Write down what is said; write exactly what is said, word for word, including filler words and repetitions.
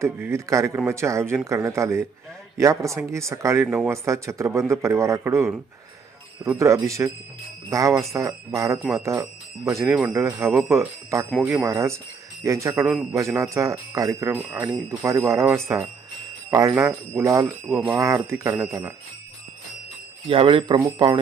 विविध कार्यक्रमाचे आयोजन करण्यात आले. या प्रसंगी सकाळी नऊ वाजता छत्रबंद परिवाराकडून रुद्र अभिषेक, दहा वाजता भारत माता भजनी मंडळ हबप ताकमोगे महाराज यांच्याकडून भजनाचा कार्यक्रम आणि दुपारी बारा वाजता पाळणा, गुलाल व महाआरती करण्यात आला. यावेळी प्रमुख पाहुणे.